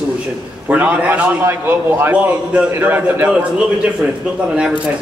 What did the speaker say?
Solution. We're not an online global IP interactive network. No, it's a little bit different. It's built on an advertising.